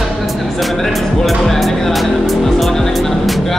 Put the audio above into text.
Sebenarnya boleh-boleh aja kita latihan upper muscle karena gimana pun juga.